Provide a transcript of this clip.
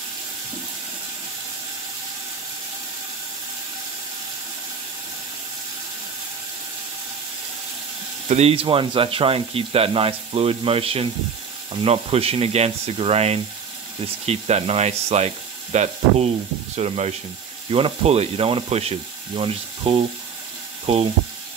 For these ones, I try and keep that nice fluid motion. I'm not pushing against the grain. Just keep that nice, like, that pull sort of motion. You want to pull it, you don't want to push it. You want to just pull, pull.